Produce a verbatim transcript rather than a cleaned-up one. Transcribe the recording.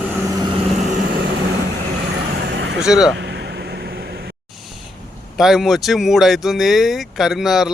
చూసిరుగా, time వచ్చి మూడు అవుతుంది కరీంనగర్.